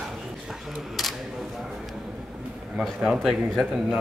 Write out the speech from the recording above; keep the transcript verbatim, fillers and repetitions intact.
Mag ik de handtekening zetten en daarna